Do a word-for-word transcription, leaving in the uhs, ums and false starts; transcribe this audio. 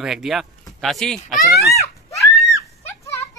फेंक दिया। काशी अच्छा।